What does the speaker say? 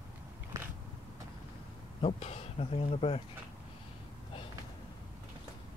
Nope, nothing in the back.